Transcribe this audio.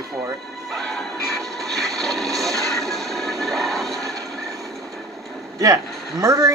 For it. Yeah, murdering.